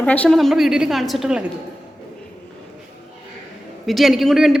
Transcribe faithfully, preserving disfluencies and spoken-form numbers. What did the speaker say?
പ്രാവശ്യം നമ്മുടെ വീഡിയോയിൽ കാണിച്ചിട്ടുള്ള ഇത്. വിജയ് എനിക്കും കൂടി വേണ്ടി.